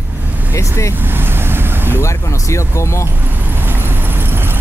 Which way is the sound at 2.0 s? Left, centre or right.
Left.